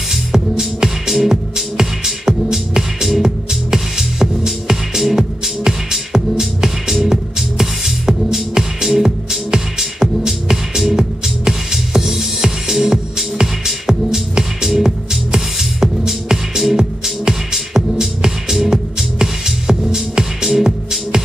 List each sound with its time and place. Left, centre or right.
0.1 s music: centre